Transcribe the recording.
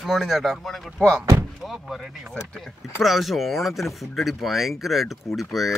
Morning ചേട്ടാ, പോവാം. Set. ഇപ്രാവശ്യം ഓണത്തിന് ഫുഡ് അടി ഭയങ്കരമായിട്ട് കൂടിപ്പോയി.